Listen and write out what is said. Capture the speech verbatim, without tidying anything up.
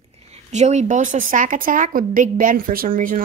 Joey Bosa sack attack with Big Ben for some reason.